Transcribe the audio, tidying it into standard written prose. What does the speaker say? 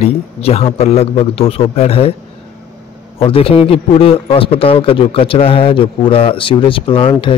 जहां पर लगभग 200 बेड है। और देखेंगे कि पूरे अस्पताल का जो कचरा है, जो पूरा सीवरेज प्लांट है,